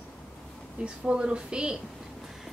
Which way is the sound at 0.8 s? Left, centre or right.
Centre.